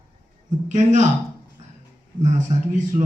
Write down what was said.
ముఖ్యంగా నా సర్వీస్లో.